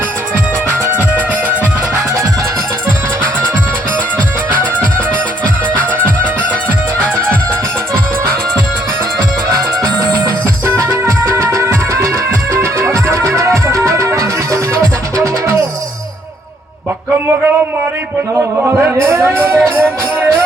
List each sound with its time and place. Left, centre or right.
10.8 s music: right
18.8 s music: right